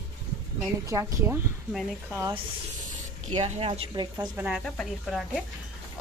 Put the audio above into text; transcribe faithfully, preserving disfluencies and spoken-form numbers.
मैंने क्या किया, मैंने खास किया है आज ब्रेकफास्ट बनाया था पनीर पराठे।